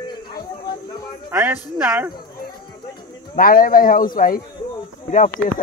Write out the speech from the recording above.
Ayas nar. Nare bhai house bhai. Ira.